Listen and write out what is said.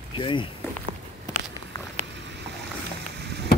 Okay.